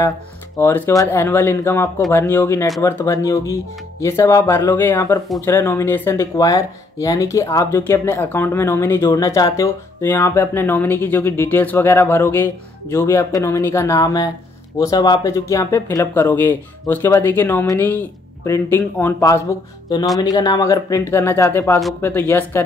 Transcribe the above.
और इसके बाद एनुअल इनकम आपको भरनी होगी, नेटवर्थ भरनी होगी, ये सब आप भर लोगे। यहाँ पर पूछ रहे हैं नॉमिनेशन रिक्वायर, यानी कि आप जो कि अपने अकाउंट में नॉमिनी जोड़ना चाहते हो तो यहाँ पे अपने नॉमिनी की जो कि डिटेल्स वगैरह भरोगे, जो भी आपके नॉमिनी का नाम है वो सब आप जो कि यहाँ पे फिलअप करोगे। उसके बाद देखिए nominee printing on passbook, तो नॉमिनी का नाम अगर प्रिंट करना चाहते हैं पासबुक पे तो यस।